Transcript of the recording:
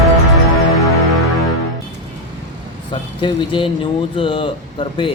Satyavijay news तर्फे.